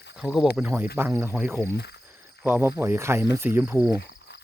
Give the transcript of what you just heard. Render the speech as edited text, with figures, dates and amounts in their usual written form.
เขาก็บอกเป็นหอยปังกับหอยขม พอเอามาปล่อยไข่มันสีชมพู